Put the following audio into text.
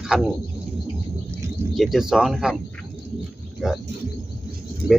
คัน 7.2 นะครับ ก็เบ็ด